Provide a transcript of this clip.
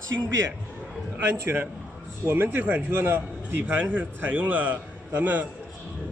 轻便、安全。我们这款车呢，底盘是采用了咱们。